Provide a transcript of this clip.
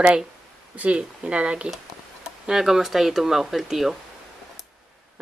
Por ahí. Sí, mirad aquí. Mirad cómo está ahí tumbado el tío.